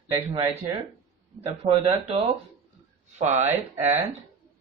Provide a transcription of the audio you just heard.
Let me write here the product of 5 and